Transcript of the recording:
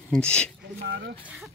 Hindi.